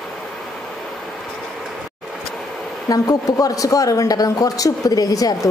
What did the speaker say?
നമുക്ക് ഉപ്പ് കുറച്ച് കുറവുണ്ട്, അപ്പോൾ നമുക്ക് കുറച്ച് ഉപ്പ് ഇതിലേക്ക് ചേർത്ത്.